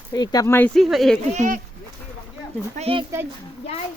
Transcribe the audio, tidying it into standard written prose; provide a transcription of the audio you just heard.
พระเอกจับไม้สิพระเอก พระเอกจะย้าย